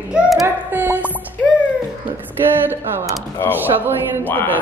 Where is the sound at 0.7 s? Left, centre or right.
Right.